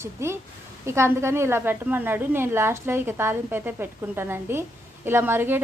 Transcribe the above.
వచ్చింది. ఇక అందుకని ఇలా పెట్టమన్నాడు. నేను లాస్ట్లో ఇక తాలింపు అయితే పెట్టుకుంటానండి. ఇలా మరిగే.